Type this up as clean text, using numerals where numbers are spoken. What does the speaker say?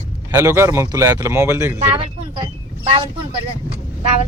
Hello कर मग तुला, तुला मोबाईल दे. बाबाला फोन कर, बाबाला फोन कर जरा. बाबाला.